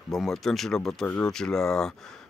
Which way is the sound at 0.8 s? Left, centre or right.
Centre.